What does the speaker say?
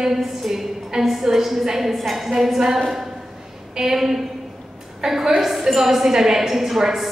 To installation design and set design as well. Our course is obviously directed towards